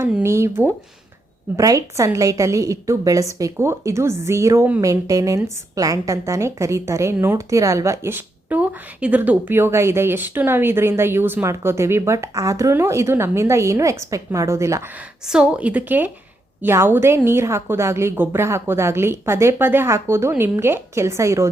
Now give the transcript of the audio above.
ನೀವು ಬ್ರೈಟ್ ಸನ್ಲೈಟಲ್ಲಿ ಇಟ್ಟು ಬೆಳೆಸಬೇಕು. ಇದು zero maintenance plant ಅಂತಾನೆ ಕರೀತಾರೆ. ನೋಡ್ತೀರಾ ಅಲ್ವಾ, ಎಷ್ಟು ಇದ್ರದ್ದು ಉಪಯೋಗ ಇದೆ, ಎಷ್ಟು ನಾವು ಇದರಿಂದ ಯೂಸ್ ಮಾಡ್ಕೋತೀವಿ. ಬಟ್ ಆದ್ರೂ ಇದು ನಮ್ಮಿಂದ ಏನೂ ಎಕ್ಸ್ಪೆಕ್ಟ್ ಮಾಡೋದಿಲ್ಲ. ಸೊ ಇದಕ್ಕೆ ಯಾವುದೇ ನೀರು ಹಾಕೋದಾಗಲಿ, ಗೊಬ್ಬರ ಹಾಕೋದಾಗಲಿ, ಪದೇ ಪದೇ ಹಾಕೋದು ನಿಮಗೆ ಕೆಲಸ ಇರೋದಿಲ್ಲ.